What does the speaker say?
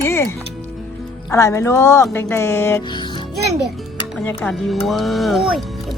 อร่อยไหมลูกเด็ก นั่นเด็ก ๆ บรรยากาศดีเวอร์ อุ้ย.